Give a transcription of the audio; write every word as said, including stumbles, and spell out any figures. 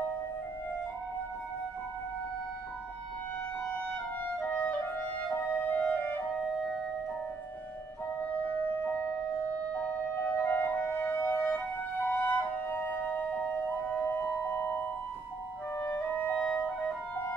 (no speech)